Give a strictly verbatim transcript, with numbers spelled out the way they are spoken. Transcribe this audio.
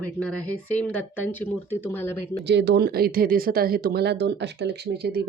भेटणार आहे. सेम दत्तांची मूर्ती तुम्हाला भेटणार. जे दोन इथे दिसत आहे तुम्हाला दोन अष्टलक्ष्मीचे दिवे.